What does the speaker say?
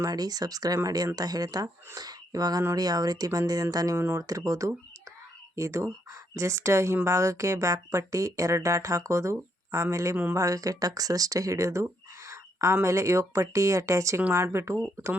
ಮಾಡಿ, ಸಬ್ಸ್ಕ್ರೈಬ್ ಮಾಡಿ ಅಂತ ಹೇಳ್ತಾ, ಇವಾಗ ನೋಡಿ ಯಾವ ರೀತಿ ಬಂದಿದೆ ಅಂತ ನೀವು ನೋಡ್ತಿರ್ಬೋದು. ಇದು ಜಸ್ಟ್ ಹಿಂಭಾಗಕ್ಕೆ ಬ್ಯಾಕ್ ಪಟ್ಟಿ ಎರಡು ಡಾಟ್ ಹಾಕೋದು, ಆಮೇಲೆ ಮುಂಭಾಗಕ್ಕೆ ಟಕ್ಸ್ ಅಷ್ಟೇ ಹಿಡಿಯೋದು, ಆಮೇಲೆ ಯೋಕ್ ಪಟ್ಟಿ ಅಟ್ಯಾಚಿಂಗ್ ಮಾಡಿಬಿಟ್ಟು ತುಂಬ.